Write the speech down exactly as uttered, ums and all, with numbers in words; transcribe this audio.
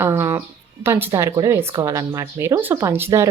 పంచదార కూడా వేసుకోవాలన్నమాట మీరు. సో పంచదార.